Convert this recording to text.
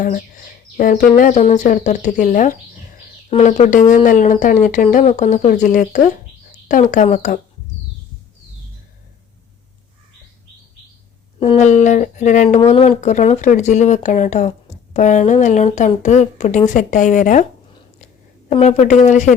ഞാൻ പിന്നെ അതൊന്നും ചേർത്ത് കൊടുത്തിട്ടില്ല. നമ്മൾ പുഡിങ് നല്ലോണം തണിഞ്ഞിട്ടുണ്ട്. നമുക്കൊന്ന് ഫ്രിഡ്ജിലേക്ക് തണുക്കാൻ വെക്കാം. നല്ല ഒരു 2-3 മണിക്കൂറോളം ഫ്രിഡ്ജിൽ വെക്കണം കേട്ടോ. അപ്പോഴാണ് നല്ലോണം തണുത്ത് പുഡിങ് സെറ്റായി വരാം. നമ്മൾ പുഡിങ് നല്ല.